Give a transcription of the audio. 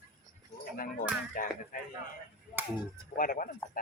นั่งบ่นั่งจางก็ใคร บ่ว่าดอกว่านั่งสต